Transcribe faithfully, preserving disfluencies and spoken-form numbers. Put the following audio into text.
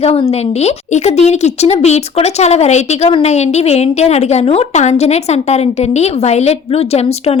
ఉందండి. ఇక దీనికి ఇచ్చిన బీడ్స్ కూడా చాలా వెరైటీగా ఉన్నాయండి. ఇవి ఏంటి అని అడిగాను. Tanzanites అంటారంటండి. Violet blue gem stone.